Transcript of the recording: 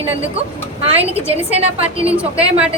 అయినందుకు ఆయనకి జనసేన పార్టీ నుంచి ఒకే మాట.